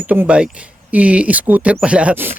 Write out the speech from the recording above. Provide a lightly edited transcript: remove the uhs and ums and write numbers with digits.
Itong bike, i-scooter pala.